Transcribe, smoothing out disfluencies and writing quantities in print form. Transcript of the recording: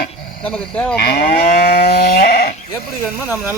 நமக்கு தேவைப்படுற எப்படி வேணுமோ நம்ம நல்லா.